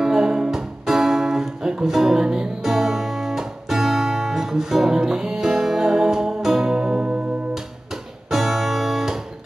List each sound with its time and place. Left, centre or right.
0.0 s music: centre
8.3 s music: centre